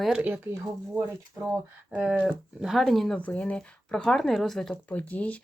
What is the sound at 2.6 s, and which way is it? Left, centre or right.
Speech, centre.